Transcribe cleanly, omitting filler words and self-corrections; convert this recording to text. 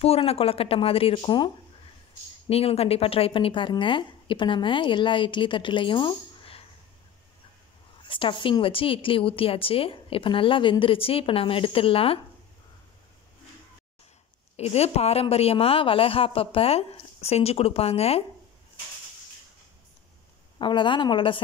பூரண கொழுக்கட்டை மாதிரி இருக்கும். நீங்களும் கண்டிப்பாக ட்ரை பண்ணி பாருங்கள். இப்போ நம்ம எல்லா இட்லி தட்டுலையும் ஸ்டஃபிங் வச்சு இட்லி ஊற்றியாச்சு. இப்போ நல்லா வெந்துருச்சு. இப்போ நம்ம எடுத்துடலாம். இது பாரம்பரியமாக வளகாப்பப்ப செஞ்சு கொடுப்பாங்க. அவ்வளோதான் நம்மளோட.